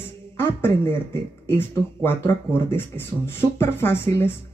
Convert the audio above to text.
Aprenderte estos cuatro acordes que son súper fáciles.